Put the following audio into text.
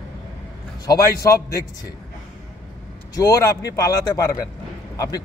সবাই সব দেখছে। চোর আপনি পালাতে পারবেন না, আপনি।